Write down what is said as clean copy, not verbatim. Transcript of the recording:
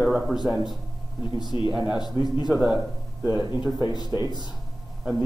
Represent, you can see NS. These are the interface states, and